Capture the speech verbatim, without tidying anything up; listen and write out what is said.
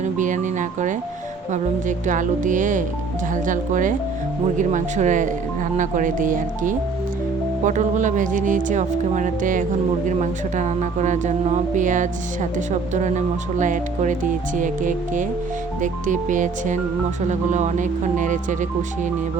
বিরিয়ানি না করে ভাবলাম যে একটু আলু দিয়ে ঝাল ঝাল করে মুরগির মাংস রান্না করে দিই আর কি। পটলগুলো ভেজে নিয়েছি অফ ক্যামেরাতে। এখন মুরগির মাংসটা রান্না করার জন্য পেঁয়াজ সাথে সব ধরনের মশলা অ্যাড করে দিয়েছি একে একে। দেখতেই পেয়েছেন মশলাগুলো অনেকক্ষণ নেড়ে চেড়ে কষিয়ে নেব।